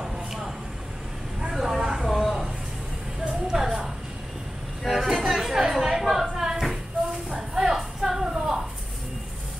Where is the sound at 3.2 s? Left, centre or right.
Centre.